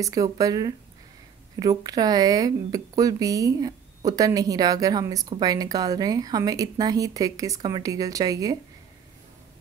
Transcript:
इसके ऊपर रुक रहा है, बिल्कुल भी उतर नहीं रहा। अगर हम इसको बाहर निकाल रहे हैं, हमें इतना ही थिक इसका मटेरियल चाहिए।